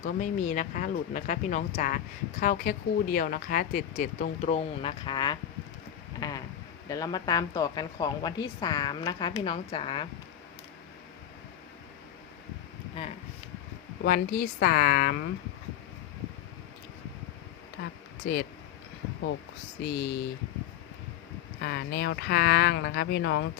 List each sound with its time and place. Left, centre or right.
0.0 s speech: left
6.1 s a sound: centre
6.8 s a woman's voice: centre
14.0 s speech: left
18.3 s speech: left
19.8 s speech: left
21.6 s speech: left